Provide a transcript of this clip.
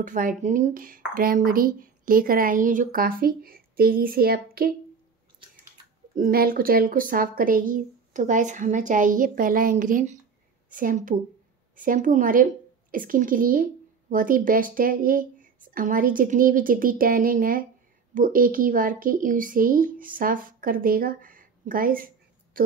Whitening remedy लेकर आई हूँ जो काफ़ी तेज़ी से आपके मैल कुचैल को साफ़ करेगी। तो गाइस हमें चाहिए पहला ingredient shampoo. Shampoo हमारे स्किन के लिए बहुत ही बेस्ट है। ये हमारी जितनी भी जितनी टैनिंग है वो एक ही बार के यूज़ से ही साफ़ कर देगा गाइस। तो।